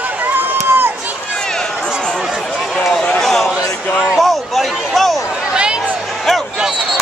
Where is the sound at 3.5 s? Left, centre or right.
Right.